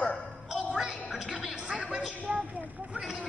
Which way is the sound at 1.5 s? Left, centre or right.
Right.